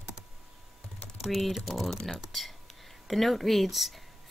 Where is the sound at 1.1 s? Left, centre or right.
Centre.